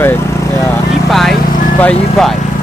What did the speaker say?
对，呀，100， 100，100。